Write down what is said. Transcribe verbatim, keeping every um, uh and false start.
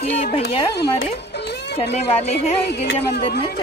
ये भैया हमारे चने वाले हैं और गिरजा मंदिर में।